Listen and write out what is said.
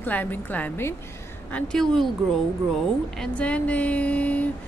Climbing, climbing until we'll grow, grow, and then.